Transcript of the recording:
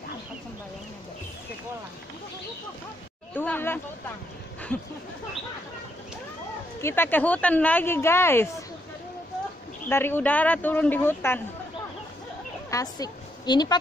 Tempat sembahyangnya, guys. Sekolah. Itulah. Kita ke hutan lagi, guys. Dari udara turun di hutan. Asik. Ini, Pak.